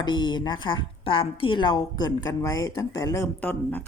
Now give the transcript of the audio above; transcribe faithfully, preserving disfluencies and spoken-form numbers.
ดีนะคะ ตามที่เราเกริ่นกันไว้ตั้งแต่เริ่มต้นนะคะ